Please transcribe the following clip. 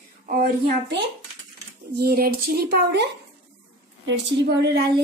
और यहाँ पे ये red chilli powder डाल।